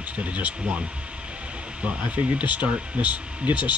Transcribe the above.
instead of just one. But I figured to start, this gets it